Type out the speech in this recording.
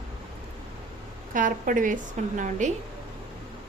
కారపొడి వేసుకుంటున్నామండి.